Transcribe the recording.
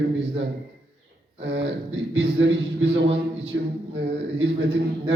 Bizden. Bizleri hiçbir zaman için hizmetin.